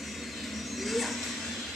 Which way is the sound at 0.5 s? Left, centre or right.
Centre.